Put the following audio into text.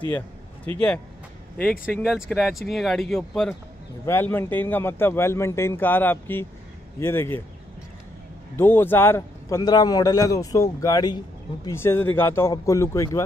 है, ठीक है। एक सिंगल स्क्रैच नहीं है गाड़ी के ऊपर। वेल मेंटेन का मतलब well maintain car आपकी। ये देखिए 2015 मॉडल है दोस्तों गाड़ी, पीछे से दिखाता हूँ आपको लुक एक बार।